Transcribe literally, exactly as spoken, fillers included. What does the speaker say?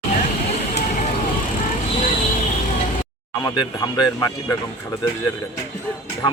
আমাদের ধামরাইয়ের মাটি বেগম খালেদা জিয়ার ঘাঁটি।